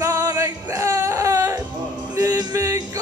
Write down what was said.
Dimmi.